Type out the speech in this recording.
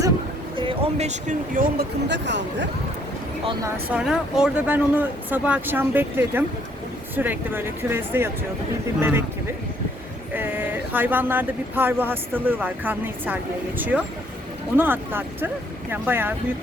15 gün yoğun bakımda kaldı. Ondan sonra orada ben onu sabah akşam bekledim. Sürekli böyle küvezde yatıyordu, bildiğin bebek gibi. Hayvanlarda bir parvo hastalığı var, kanlı ishal diye geçiyor. Onu atlattı. Yani bayağı büyük.